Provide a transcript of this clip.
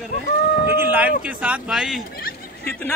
क्योंकि लाइव के साथ भाई इतना।